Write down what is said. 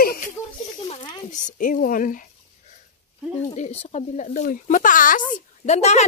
Siguro sila dumaan. Iwan. Hindi, sa kabila daw eh. Mataas? Dandahan.